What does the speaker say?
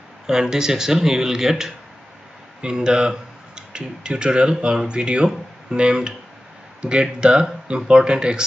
And this Excel you will get in the tutorial or video named Get the Important Excel.